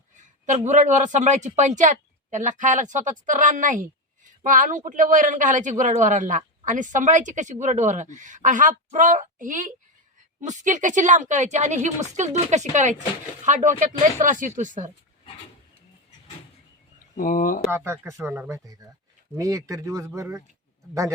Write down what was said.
तर गुरढोरं सांभाळायची पंचायत, त्यांना खायला स्वतःच तर रान नाही, मग आणून कुठले वैरण घालायची गुरढोरांना आणि सांभाळायची कशी गुरढोरं, आणि ही मुश्किल कशी लांब करायची आणि ही मुश्किल दूर कशी करायची, हा डोक्यात लय त्रास येतो सर. आता कसं होणार माहिती आहे का, मी एकतर दिवसभर धंद्यात.